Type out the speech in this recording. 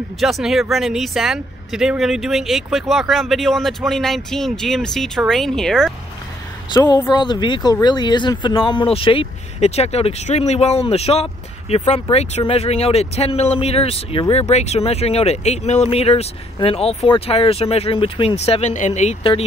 Justin here at Vernon Nissan. Today we're going to be doing a quick walk around video on the 2019 GMC Terrain here. So overall, the vehicle really is in phenomenal shape. It checked out extremely well in the shop. Your front brakes are measuring out at 10 millimeters, your rear brakes are measuring out at 8 millimeters, and then all four tires are measuring between 7 and 8/30.